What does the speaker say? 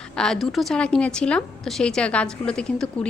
দুটো চারা কিনেছিলাম, তো সেই গাছগুলোতে কিন্তু কুড়ি।